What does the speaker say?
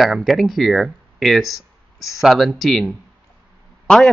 That I'm getting here is 17. I am